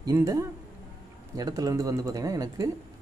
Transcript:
இந்த இடத்துலேருந்து வந்து பார்த்திங்கன்னா எனக்கு.